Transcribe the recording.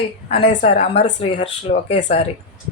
అనేశారు అమర్ శ్రీహర్షలు ఒకేసారి.